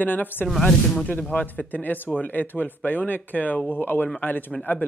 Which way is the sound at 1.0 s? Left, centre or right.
Left.